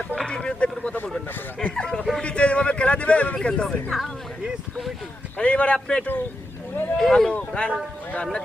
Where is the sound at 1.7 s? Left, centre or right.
Centre.